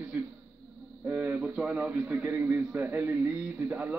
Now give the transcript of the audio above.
Botswana obviously getting this early lead. It